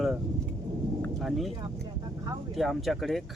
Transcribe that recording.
आणि ते आमच्याकडे.